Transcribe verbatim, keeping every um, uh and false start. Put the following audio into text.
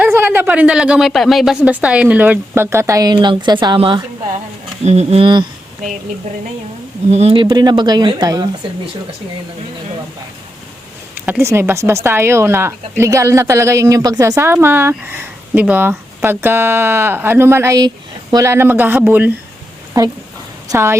Mas maganda pa rin talaga may, pa- may basbas tayo ni Lord pagka tayo nagsasama. Simbahan. Ah. Mm-mm. May libre na yun. Mm-mm, libre na bagay yun tayo. Ngayon, may mga kaservisyo kasi ngayon ang ginagawa pa. At least may basbas tayo na legal na talaga yung yung pagsasama. 'Di ba? Pagka ano man ay wala na maghahabol. Ay, sayang.